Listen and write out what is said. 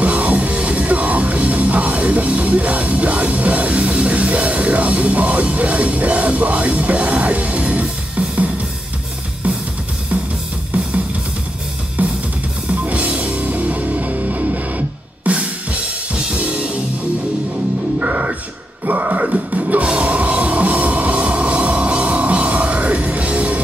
Brauch noch einen letzten Schritt. Ich gehe und ich nehme euch mit. Ich bin durch.